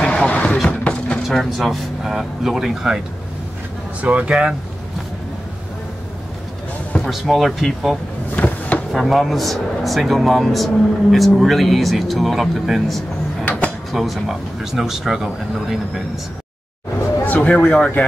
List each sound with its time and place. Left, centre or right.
0.0 s a sound: centre
1.3 s a man's voice: centre
4.0 s speech: centre
7.0 s a man's voice: centre
8.4 s drawer open or close: left
8.9 s a man's voice: centre
17.2 s speech: left